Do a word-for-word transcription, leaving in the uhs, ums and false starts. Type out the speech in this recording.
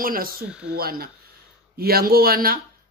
Na supu wana, yango wana.